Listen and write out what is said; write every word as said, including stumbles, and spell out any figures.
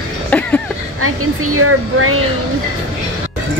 I can see your brain.